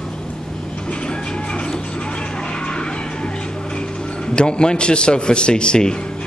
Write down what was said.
Don't munch the sofa, Cece.